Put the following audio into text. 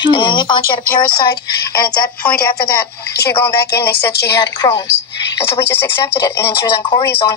And then they found she had a parasite, and at that point after that, she had gone back in, they said she had Crohn's. And so we just accepted it. And then she was on cortisone.